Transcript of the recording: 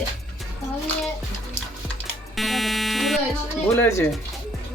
ভুল হয়েছে।